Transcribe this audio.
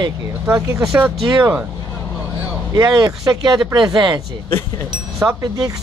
Eu tô aqui com o seu tio. E aí, o que você quer de presente? Só pedir que